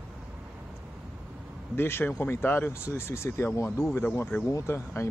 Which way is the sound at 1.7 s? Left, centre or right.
Left.